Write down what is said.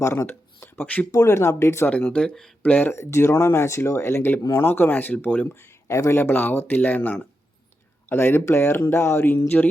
പറഞ്ഞത്. പക്ഷെ ഇപ്പോൾ വരുന്ന അപ്ഡേറ്റ്സ് പറയുന്നത് പ്ലെയർ ജിറോണ മാച്ചിലോ അല്ലെങ്കിൽ മൊണാക്കോ മാച്ചിൽ പോലും അവൈലബിൾ ആവത്തില്ല എന്നാണ്. അതായത് പ്ലെയറിന്റെ ആ ഒരു ഇഞ്ചുറി.